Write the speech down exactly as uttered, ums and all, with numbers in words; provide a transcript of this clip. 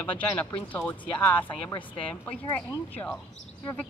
Vagina print out, your ass and your breast them, but you're an angel. You're a